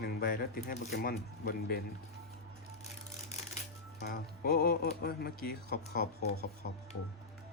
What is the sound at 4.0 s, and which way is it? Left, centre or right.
Speech, left.